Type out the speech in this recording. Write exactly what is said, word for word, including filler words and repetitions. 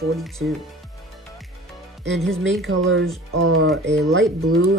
forty-two. And his main colors are a light blue.